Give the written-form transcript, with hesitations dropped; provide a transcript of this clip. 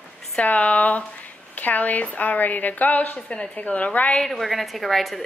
So Callie's all ready to go. She's gonna take a little ride. We're gonna take a ride to the